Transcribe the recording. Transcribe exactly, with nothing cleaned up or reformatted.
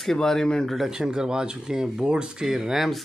के बारे में इंट्रोडक्शन करवा चुके हैं, बोर्ड्स के, रैम्स।